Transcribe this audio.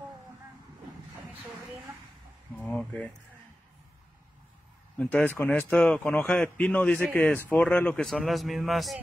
Una, mi sobrino. Ok. Entonces con esto, con hoja de pino, dice que desforra lo que son las mismas.